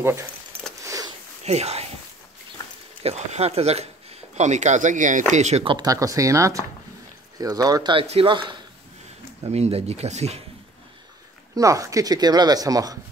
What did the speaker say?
Jaj. Jó, hát ezek hamikázek, igen, később kapták a szénát. Az altájcila, de mindegyik eszi. Na, kicsikém, leveszem a